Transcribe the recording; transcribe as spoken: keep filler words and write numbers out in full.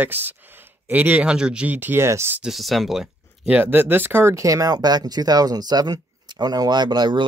X eighty-eight hundred G T S disassembly. Yeah, th this card came out back in two thousand seven. I don't know why, but I really